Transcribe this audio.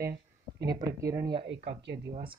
हैं। इन्हें प्रकीर्ण या एकाकी अधिवास।